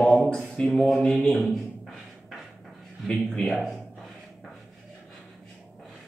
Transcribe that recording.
সিমোনিনি বিক্রিয়া।